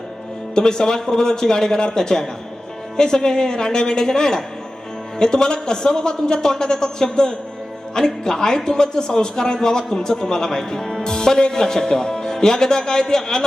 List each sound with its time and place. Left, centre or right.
0.5 s a man's voice: left